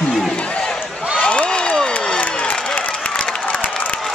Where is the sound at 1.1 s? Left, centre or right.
Centre.